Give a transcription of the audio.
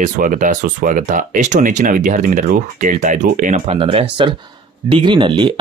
ಸ್ವಾಗತ ಸುಸ್ವಾಗತ. ಎಷ್ಟೋ ನೆಚ್ಚಿನ ವಿದ್ಯಾರ್ಥಿ ಮಿತ್ರರು ಕೇಳ್ತಾ ಇದ್ರು, ಏನಪ್ಪಾ ಅಂತಂದ್ರೆ ಸರ್ ಡಿಗ್ರಿನಲ್ಲಿ